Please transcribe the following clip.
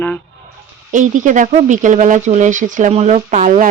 না। এইদিকে দেখো বিকেলবেলা চলে এসেছিলাম হলো পার্লার।